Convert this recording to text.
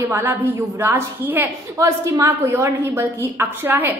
वाला भी युवराज ही है और उसकी माँ कोई और नहीं बल्कि अक्षरा है।